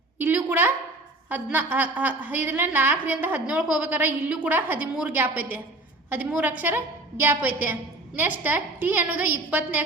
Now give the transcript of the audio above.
ಇಲ್ಲೂ ಕೂಡ ಇದ್ರಲ್ಲ 4ರಿಂದ 17ಕ್ಕೆ ಹೋಗ್ಬೇಕಾದ್ರೆ ಇಲ್ಲೂ ಕೂಡ 13 ಗ್ಯಾಪ್ ಐತೆ, 13 ಅಕ್ಷರ ಗ್ಯಾಪ್ ಐತೆ. ನೆಕ್ಸ್ಟ್ ಟಿ ಅನ್ನೋದು 20ನೇ.